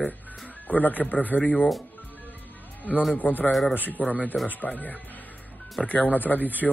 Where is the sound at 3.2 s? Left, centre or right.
Left.